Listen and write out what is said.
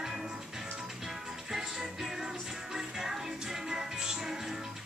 Pressure builds without interruption.